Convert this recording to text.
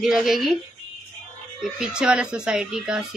लगेगी। ये पीछे वाला सोसाइटी का।